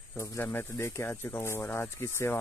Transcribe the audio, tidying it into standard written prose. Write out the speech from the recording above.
तो फिलहाल मैं तो देख के आ चुका हूँ। और आज की सेवा।